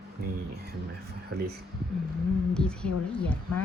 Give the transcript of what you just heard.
นี่เห็นไหมผลิต Detail ละเอียดมา